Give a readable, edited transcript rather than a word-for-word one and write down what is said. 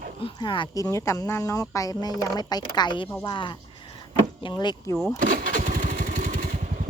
หากินอยู่ตามนั้นเนาะไปแม่ยังไม่ไปไกลเพราะว่า ยังเล็กอยู่